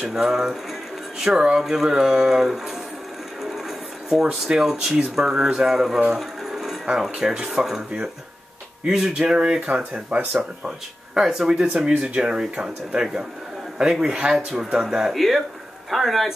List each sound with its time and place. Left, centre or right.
0.1 s speech: centre
1.6 s speech: centre
4.1 s speech: centre
6.1 s music: centre
6.9 s speech: centre
10.1 s speech: right
11.1 s speech: centre
15.1 s a man's voice: centre